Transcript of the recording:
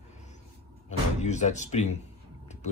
And I use that spring to put